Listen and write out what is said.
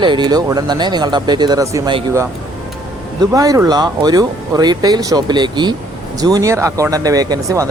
ഐഡിയിലോ ഉടൻ തന്നെ നിങ്ങളുടെ അപ്ഡേറ്റ് ചെയ്ത റെസ്യൂം അയക്കുക. ദുബായിലുള്ള ഒരു റീറ്റെയിൽ ഷോപ്പിലേക്ക് junior accountant vacancy വന്നിട്ടുണ്ട്.